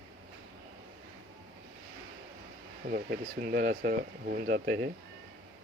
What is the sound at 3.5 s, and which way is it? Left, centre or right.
Speech, right.